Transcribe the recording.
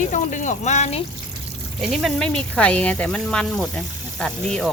นี่ต้องดึงออกมานี่ แต่นี่มันไม่มีไข่ไง แต่มันมันหมดนะตัดดีออก.